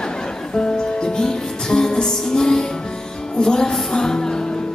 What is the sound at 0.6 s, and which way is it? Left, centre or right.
Music, left.